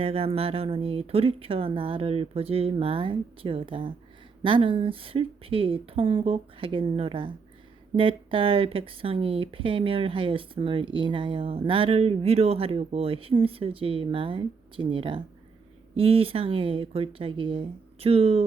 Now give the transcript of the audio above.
내가 말하노니 돌이켜 나를 보지 말지어다. 나는 슬피 통곡하겠노라. 내 딸 백성이 패멸하였음을 인하여 나를 위로하려고 힘쓰지 말지니라. 이상의 골짜기에 주.